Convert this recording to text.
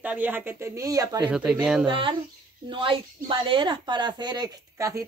Esta vieja que tenía para el Eso estoy primer viendo. lugar, no hay maderas para hacer casi.